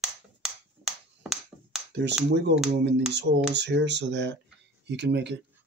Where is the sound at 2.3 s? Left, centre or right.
Right.